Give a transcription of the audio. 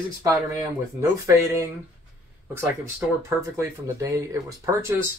Spider-Man with no fading. Looks like it was stored perfectly from the day it was purchased.